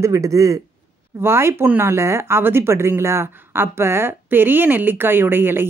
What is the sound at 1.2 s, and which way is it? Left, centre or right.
Speech, right.